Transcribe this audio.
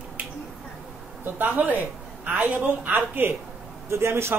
তো তাহলে আই এবং আর কে যদি আমি।